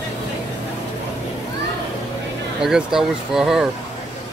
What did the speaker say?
I guess that was for her.